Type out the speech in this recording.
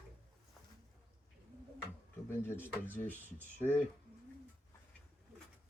Tu będzie 43.